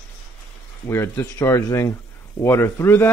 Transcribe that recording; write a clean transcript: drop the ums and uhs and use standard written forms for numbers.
We are discharging water through that.